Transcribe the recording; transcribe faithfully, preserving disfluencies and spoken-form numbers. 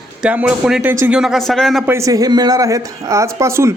त्यामुळे कोणी टेन्शन घेऊ नका, सगळ्यांना पैसे हे मिळणार आहेत आजपासून.